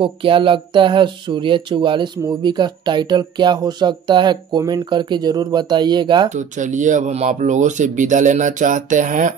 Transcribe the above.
क्या लगता है सूर्या 44 मूवी का टाइटल क्या हो सकता है, कमेंट करके जरूर बताइएगा। तो चलिए अब हम आप लोगों से विदा लेना चाहते हैं।